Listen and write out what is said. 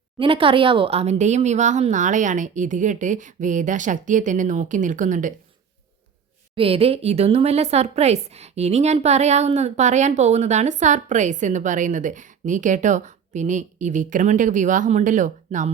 നിനക്കറിയാവോ, അവന്റെയും വിവാഹം നാളെയാണ്. ഇത് കേട്ട് വേദ ശക്തിയെ തന്നെ നോക്കി നിൽക്കുന്നുണ്ട്. വേദേ, ഇതൊന്നുമല്ല സർപ്രൈസ്. ഇനി ഞാൻ പറയാൻ പോകുന്നതാണ് സർപ്രൈസ് എന്ന് പറയുന്നത്. നീ കേട്ടോ. പിന്നെ ഈ വിക്രമന്റെ വിവാഹമുണ്ടല്ലോ,